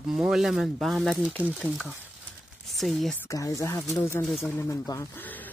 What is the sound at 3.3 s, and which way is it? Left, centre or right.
Speech, left.